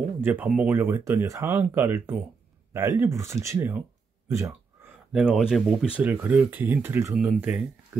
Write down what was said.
이제 밥 먹으려고 했더니 상한가를 또 난리 부르스를 치네요. 그죠? 내가 어제 모비스를 그렇게 힌트를 줬는데.